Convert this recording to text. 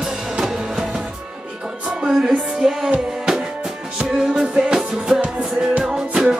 Et quand tombe le ciel, je refais surface lentement.